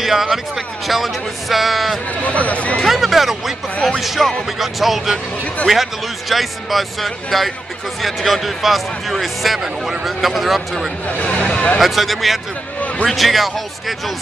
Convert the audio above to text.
The unexpected challenge was came about a week before we shot, when we got told that we had to lose Jason by a certain date because he had to go and do Fast and Furious 7 or whatever number they're up to, and so then we had to rejig our whole schedule.